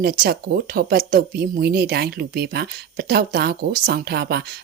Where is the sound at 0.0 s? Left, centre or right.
Right.